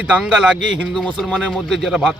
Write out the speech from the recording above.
দাঙ্গা লাগিয়ে হিন্দু মুসলমানের মধ্যে যারা ভাত।